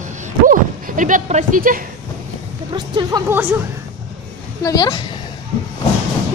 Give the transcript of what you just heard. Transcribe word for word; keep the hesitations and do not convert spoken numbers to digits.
Фу, ребят, простите. Я просто телефон положил наверх.